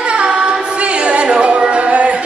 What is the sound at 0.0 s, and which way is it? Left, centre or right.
Music, right.